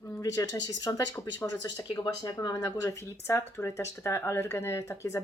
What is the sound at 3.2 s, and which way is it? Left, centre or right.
Speech, left.